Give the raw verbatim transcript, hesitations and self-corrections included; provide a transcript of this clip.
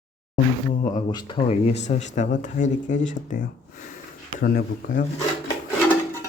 아, 워시타워 에이에스 하시다가 타일이 깨지셨대요. 드러내 볼까요?